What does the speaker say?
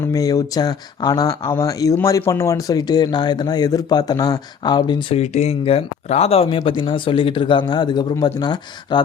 யோசித்தேன். ஆனால் அவன் இது மாதிரி பண்ணுவான்னு சொல்லிட்டு நான் எதனா எதிர்பார்த்தனா அப்படின்னு சொல்லிட்டு இங்கே ராதாவுமே பார்த்தீங்கன்னா சொல்லிக்கிட்டு இருக்காங்க. அதுக்கப்புறம் பார்த்தீங்கன்னா ராதா.